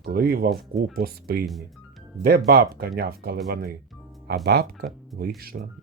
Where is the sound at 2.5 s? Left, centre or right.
Right.